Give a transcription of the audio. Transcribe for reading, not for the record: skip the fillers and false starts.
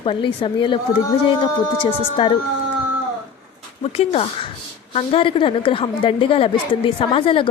పనులు ఈ సమయంలో దిగ్విజయంగా పూర్తి చేసిస్తారు. ముఖ్యంగా అంగారకుడి అనుగ్రహం దండిగా లభిస్తుంది. సమాజంలో.